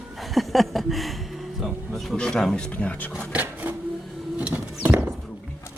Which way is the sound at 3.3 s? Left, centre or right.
Right.